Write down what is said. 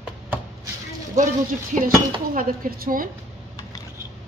وبرضو جبت هنا، شوفوا هذا الكرتون.